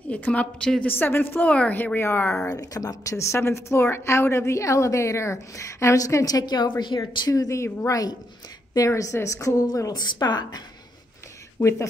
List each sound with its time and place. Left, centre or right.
0.1 s a woman's voice: left
0.8 s speech: left
1.5 s speech: centre
2.0 s speech: left
2.5 s a woman's voice: left
7.2 s a woman's voice: left